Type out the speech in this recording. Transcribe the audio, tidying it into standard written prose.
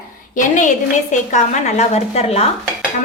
எண்ணெய் எதுவுமே சேர்க்காம நல்லா வறுத்தரலாம்.